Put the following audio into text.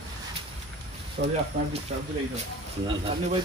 Sorry, আপনার disturb দিলে। না, না। আপনি ভাই।